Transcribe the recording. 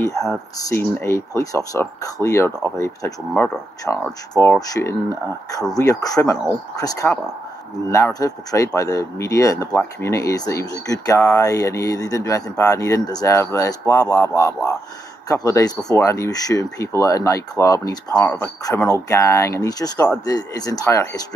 Have seen a police officer cleared of a potential murder charge for shooting a career criminal, Chris Kaba. Narrative portrayed by the media and the black community is that he was a good guy and he didn't do anything bad and he didn't deserve this, blah, blah, blah, blah. A couple of days before, he was shooting people at a nightclub and he's part of a criminal gang and he's just got his entire history.